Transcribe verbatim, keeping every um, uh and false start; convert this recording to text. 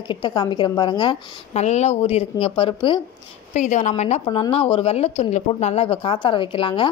கிட்ட காமிக்கிறேன் பாருங்கள், நல்லா ஊறி இருக்குங்க பருப்பு. இப்போ இதை நம்ம என்ன பண்ணோம்னா ஒரு வெள்ளை துணியில் போட்டு நல்லா இப்போ காத்தார வைக்கலாங்க.